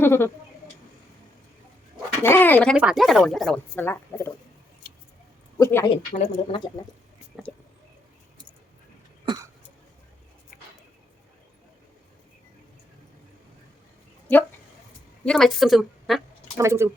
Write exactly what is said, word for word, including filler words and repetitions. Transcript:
แน่มาแทงไม่ฝาดเดี๋ยวจะโดนเดี๋ยวจะโดนนั่นละเดี๋ยวจะโดน อุ้ยไม่อยากให้เห็นมันเลอะมันเลอะมันน่าเกลียดน่าเกลียดน่าเกลียด เยอะ เยอะทำไมซึมซึมฮะทำไมซึมซึม